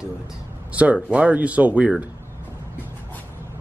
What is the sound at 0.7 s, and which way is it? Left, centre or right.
Speech, centre.